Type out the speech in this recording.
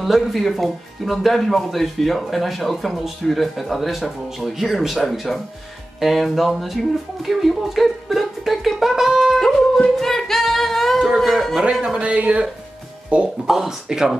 Een leuke video vond, doe dan een duimpje omhoog op deze video. En als je ook fan wil sturen, het adres daarvoor zal hier in de beschrijving staan. En dan zien we de volgende keer weer hier op Escape. Bedankt voor het kijken. Bye bye! Doei, Turken! Turken, mijn reet naar beneden. Oh, mijn kont. Ik ga mijn